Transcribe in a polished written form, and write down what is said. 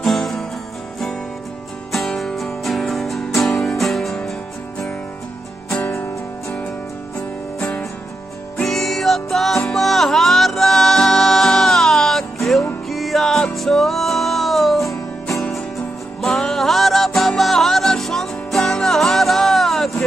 প্রিয়তমা হারা কেউ কি আছো? মা হারা, বাবা হারা, সন্তান হারা।